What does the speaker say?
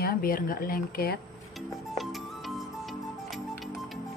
Ya, biar nggak lengket.